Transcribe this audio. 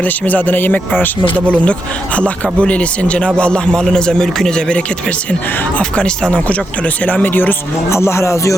Kardeşimiz adına yemek bağışımızda bulunduk. Allah kabul eylesin. Cenab-ı Allah malınıza, mülkünüze bereket versin. Afganistan'dan kucak dolu selam ediyoruz. Allah razı olsun.